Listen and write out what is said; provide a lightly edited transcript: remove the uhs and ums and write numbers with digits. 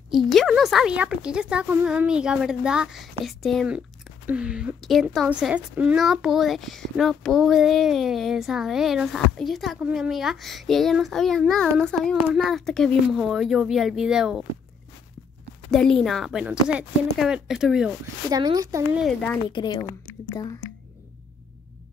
Y yo no sabía porque yo estaba con mi amiga, ¿verdad? Y entonces no pude saber, o sea, yo estaba con mi amiga y ella no sabía nada, no sabíamos nada hasta que vimos, yo vi el video de Lina. Bueno, entonces tiene que ver este video. Y también está el de Dani, creo.